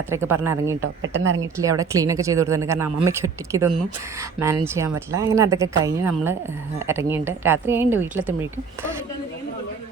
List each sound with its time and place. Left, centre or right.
0.1 s speech: centre
0.8 s a woman's voice: right
1.5 s speech: centre